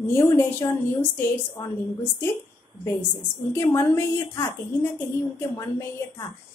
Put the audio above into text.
New nation, new states on linguistic basis. उनके मन में ये था, कहीं ना कहीं उनके मन में ये था।